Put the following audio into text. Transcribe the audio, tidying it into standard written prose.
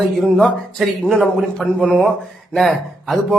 இருந்தோம். சரி, இன்னும் நம்ம கொஞ்சம் ஃபன் பண்ணுவோம். என்ன அது போக.